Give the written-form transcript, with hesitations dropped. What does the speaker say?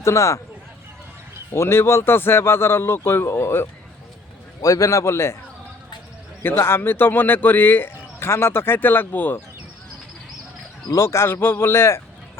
তো না, উনি বলতেছে বাজারের লোক হইবে না বলে, কিন্তু আমি তো মনে করি খানা তো খাইতে লাগবো, লোক আসবো বলে।